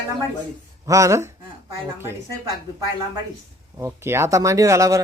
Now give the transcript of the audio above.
हा ना? पाय लांबाडी, स्वयंपाक बी पाय लांबाडीस. ओके, आता मांडी घाला बरं.